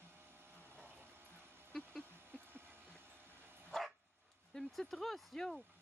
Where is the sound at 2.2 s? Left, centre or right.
Right.